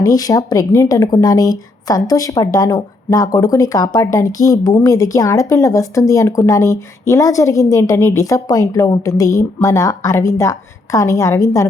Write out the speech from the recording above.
Manisha pregnant అనుకున్నానే, సంతోషపడ్డాను. నా కొడుకుని కాపాడడానికి భూమి మీదకి ఆడపిల్ల వస్తుంది అనుకున్నానే, ఇలా జరిగిందేంటని డిసప్పాయింట్లో ఉంటుంది మన అరవింద. కానీ అరవింద.